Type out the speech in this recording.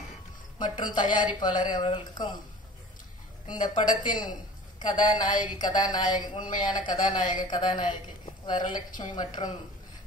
மற்றும் தயாரிப்பாளர் அவர்களுக்கும், இந்த படத்தின் கதாநாயகி, உண்மையான கதாநாயகி வரலட்சுமி மற்றும்